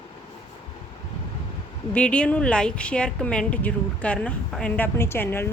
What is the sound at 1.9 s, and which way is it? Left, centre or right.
A woman's voice, centre.